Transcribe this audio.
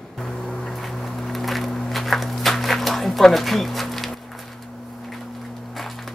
In front of Pete.